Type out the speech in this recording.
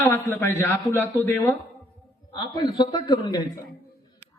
वाचलं पाहिजे. आपुला तो देव आपण स्वतः करून घ्यायचा.